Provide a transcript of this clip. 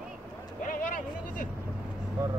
வரோம் வரோம் முன்னுக்கு.